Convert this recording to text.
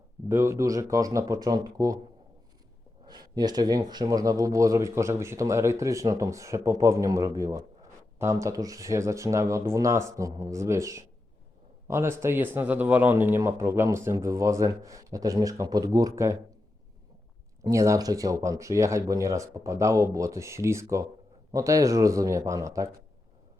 Był duży koszt na początku. Jeszcze większy można by było zrobić koszt, jakby się tą elektryczną, tą z przepompownią robiło. Tamta to już się zaczynały od 12 wzwyż. Ale z tej jestem zadowolony, nie ma problemu z tym wywozem. Ja też mieszkam pod górkę. Nie zawsze chciał pan przyjechać, bo nieraz popadało, było coś ślisko. No też rozumiem pana, tak?